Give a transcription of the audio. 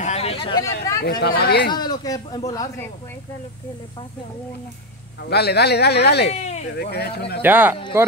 Estaba bien. Sabe lo que es embolarse. Cuesta lo que le pase a uno. Dale, dale, dale, dale. Ya, corre.